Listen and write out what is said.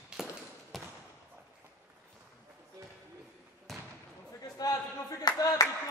Não fica estático, não fica estático.